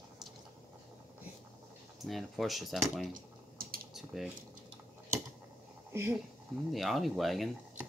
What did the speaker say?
Yeah, the Porsche is definitely too big. The Audi wagon.